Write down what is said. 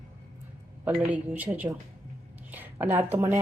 પલળી ગયું છે જો. અને આ તો મને.